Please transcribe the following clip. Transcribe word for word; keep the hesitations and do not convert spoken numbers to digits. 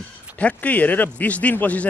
ठ्याक्कै हेरेर बिस दिनपछि चाहिँ।